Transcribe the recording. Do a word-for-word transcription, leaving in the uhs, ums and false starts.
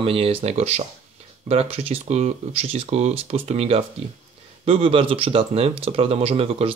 Nie jest najgorsza. Brak przycisku, przycisku spustu migawki. Byłby bardzo przydatny, co prawda możemy wykorzystać.